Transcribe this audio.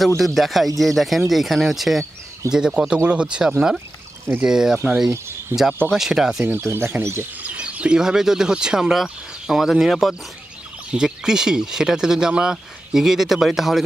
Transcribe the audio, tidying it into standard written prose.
দেখাই যে দেখেন যে এখানে হচ্ছে যে কতগুলো হচ্ছে আপনার এই যে আপনার এই জাব পোকা সেটা আছে কিন্তু দেখেন এই যে। তো এভাবে যদি হচ্ছে আমরা আমাদের নিরাপদ যে কৃষি সেটাতে যদি আমরা এগিয়ে যেতে পারি তাহলে।